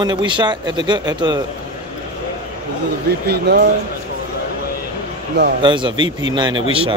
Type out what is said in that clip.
That we shot at the Is it a VP9? No. There's a VP9 that we shot.